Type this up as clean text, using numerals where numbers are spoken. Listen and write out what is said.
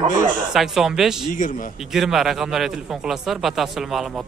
85 20. 20 raqamlarga telefon qilasizlar, batafsil ma'lumot.